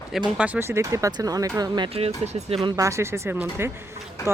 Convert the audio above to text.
এবং পাশাপাশি দেখতে পাচ্ছেন অনেক ম্যাটেরিয়ালস এসেছে, যেমন বাঁশ এসেছে এর মধ্যে। তো।